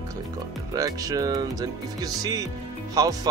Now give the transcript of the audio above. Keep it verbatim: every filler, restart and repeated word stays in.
Click on directions, and if you see how far.